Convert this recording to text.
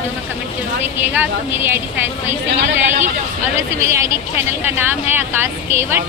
में कमेंट जरूर देखिएगा, तो मेरी आईडी शायद वहीं से मिल जाएगी। और वैसे मेरी आईडी चैनल का नाम है आकाश केवट।